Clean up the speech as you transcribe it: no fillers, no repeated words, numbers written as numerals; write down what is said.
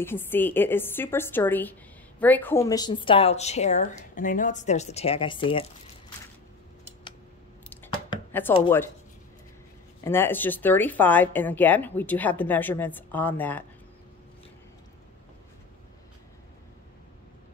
You can see it is super sturdy, very cool mission style chair. And I know there's the tag, I see it. That's all wood. And that is just 35. And again, we do have the measurements on that.